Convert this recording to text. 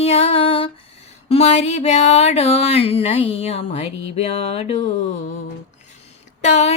ಮರಿಬ್ಯಾಡೋ ಅಣ್ಣಯ್ಯ ಮರಿಬ್ಯಾಡೋ.